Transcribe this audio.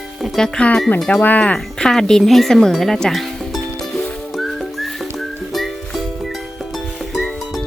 แล้วก็คลาดเหมือนกับว่าคลาดดินให้เสมอละจ้ะ